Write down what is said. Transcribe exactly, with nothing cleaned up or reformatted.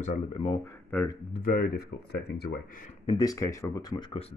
Add a little bit more. Very, very difficult to take things away. In this case, if I put too much custard